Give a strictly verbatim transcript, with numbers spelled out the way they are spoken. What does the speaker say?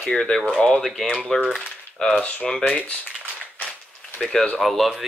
Here, they were all the Gambler uh, swim baits because I love